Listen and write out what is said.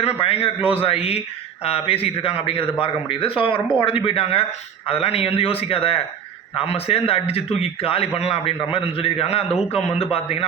பயங்கர க்ளோஸ் ஆகி பேசிகிட்டு இருக்காங்க அப்படிங்கிறத பார்க்க முடியுது. ஸோ அவங்க ரொம்ப உடஞ்சி போயிட்டாங்க. அதெல்லாம் நீ வந்து யோசிக்காத, நம்ம சேர்ந்து அடித்து தூக்கி காலி பண்ணலாம் அப்படின்ற மாதிரி வந்து சொல்லியிருக்காங்க. அந்த ஊக்கம் வந்து பார்த்தீங்கன்னா.